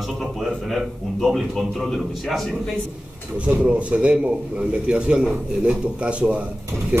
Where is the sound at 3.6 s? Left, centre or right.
Right.